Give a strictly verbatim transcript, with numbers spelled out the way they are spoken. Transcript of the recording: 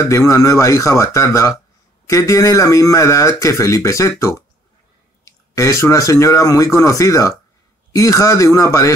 De una nueva hija bastarda que tiene la misma edad que Felipe sexto. Es una señora muy conocida, hija de una pareja.